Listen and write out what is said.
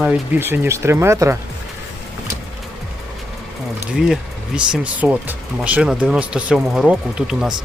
Навіть більше ніж 3 метра. 2800. Машина 97-го року. Тут у нас.